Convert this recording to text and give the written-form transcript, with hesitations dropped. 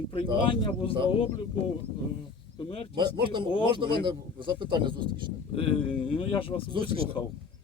Приймання вузла обліку в комерційний Можна мене запитання зустрічне? Ну я ж вас Зустрічне. вислухав.